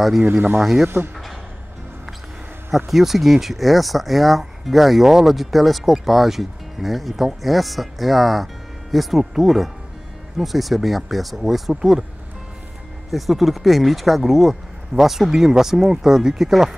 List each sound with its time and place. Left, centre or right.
0.2 s speech: right
0.6 s speech: centre
0.8 s speech: right
2.9 s speech: centre
13.1 s speech: centre